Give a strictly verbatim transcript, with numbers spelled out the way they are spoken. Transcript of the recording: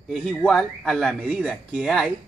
Es igual a la medida que hay.